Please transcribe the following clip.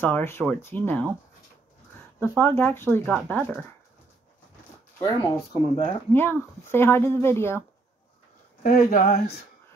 Saw our shorts, you know. The fog actually got better. Grandma's coming back. Yeah, say hi to the video. Hey, guys.